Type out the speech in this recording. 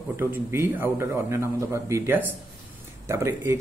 ଗୋଟେ ହେଉଛି ବି, ଆଉ ଗୋଟେ ଅନ୍ୟ ନାମ ଦେବା ବି ଡ୍ୟାସ୍। ତାପରେ ଏ।